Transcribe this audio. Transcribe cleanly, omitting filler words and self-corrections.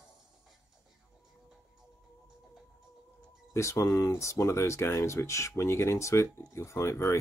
This one's one of those games which, when you get into it, you'll find it very